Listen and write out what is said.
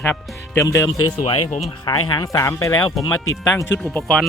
ครับ เดิมๆสวยๆผมขายหาง3ไปแล้ว ผมมาติดตั้งชุดอุปกรณ์